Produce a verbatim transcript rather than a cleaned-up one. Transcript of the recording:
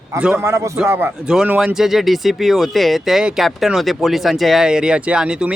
आमच्या मनापासून आभार. झोन वनचे जे D C P होते ते कॅप्टन होते पोलिसांच्या या एरियाचे आणि तुम्ही.